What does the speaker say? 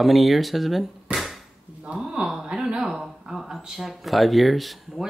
How many years has it been? Long. I don't know. I'll check. 5 years? More.